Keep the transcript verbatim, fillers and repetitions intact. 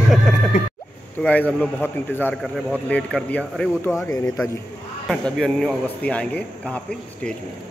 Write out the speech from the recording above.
तो गाइस हम लोग बहुत इंतज़ार कर रहे हैं, बहुत लेट कर दिया। अरे वो तो आ गए नेताजी। तभी अन्य अवस्थी आएंगे कहाँ पे, स्टेज में।